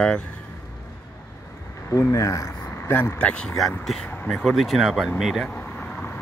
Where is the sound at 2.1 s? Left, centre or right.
Left.